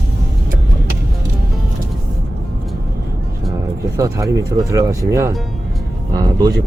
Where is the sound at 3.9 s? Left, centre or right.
Centre.